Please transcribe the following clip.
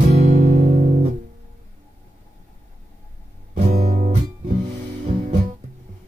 (no speech)